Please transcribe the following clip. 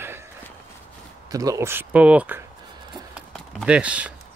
The little spoke, this.